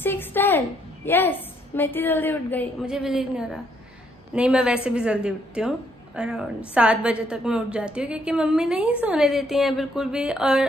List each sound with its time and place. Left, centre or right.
0.0 s a woman's voice: centre